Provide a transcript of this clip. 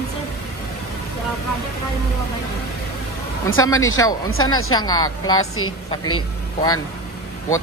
Sir, sa product ra mo ba? Unsa man ni siya? Unsa na siya nga klase sa kuan?